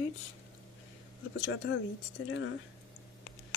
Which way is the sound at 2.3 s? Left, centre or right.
Left.